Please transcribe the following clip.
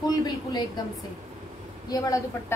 Full बिल्कुल एकदम से। ये वाला दुपट्टा।